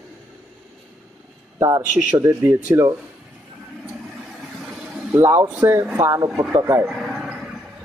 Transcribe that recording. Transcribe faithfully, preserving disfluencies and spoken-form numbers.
তার শিষ্যদের দিয়েছিল লাওসে ফান উপত্যকায়।